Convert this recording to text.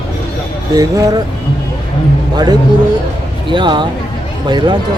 बेघर भाडेकरू या महिलांच्या.